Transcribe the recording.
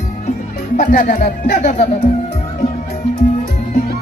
ปัดดาดาดาดาดาดาดา